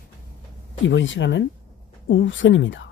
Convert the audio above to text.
이번 시간은 우선입니다.